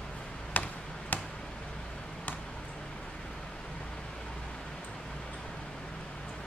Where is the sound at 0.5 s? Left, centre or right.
Left.